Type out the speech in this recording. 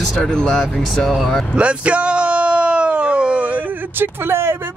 Just started laughing so hard. Let's go! Chick-fil-A, baby!